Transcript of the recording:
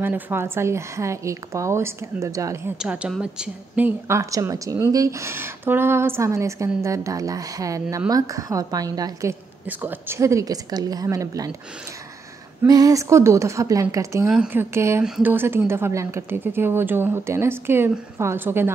मैंने फालसा लिया है 1 पाव, इसके अंदर जा रहे हैं 4 चम्मच नहीं 8 चम्मच चीनी गई। थोड़ा सा मैंने इसके अंदर डाला है नमक और पानी डाल के इसको अच्छे तरीके से कर लिया है मैंने ब्लेंड। मैं इसको 2 दफ़ा ब्लेंड करती हूँ, क्योंकि 2 से 3 दफ़ा ब्लेंड करती हूँ, क्योंकि वो जो होते हैं ना इसके फालसों के।